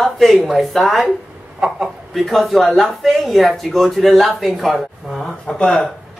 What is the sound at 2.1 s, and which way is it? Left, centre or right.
Speech, centre.